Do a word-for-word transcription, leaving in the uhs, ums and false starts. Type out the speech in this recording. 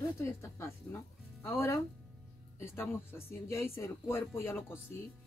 Esto ya está fácil, ¿no? Ahora estamos haciendo, ya hice el cuerpo, ya lo cosí.